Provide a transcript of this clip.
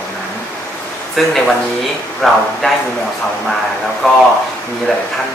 นั้น ซึ่งในวันนี้เราได้งูแมวเซามา แล้วก็มีหลาย ๆ ท่าน